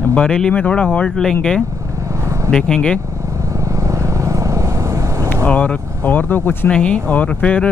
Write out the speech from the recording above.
बरेली में थोड़ा हॉल्ट लेंगे, देखेंगे, और तो कुछ नहीं। और फिर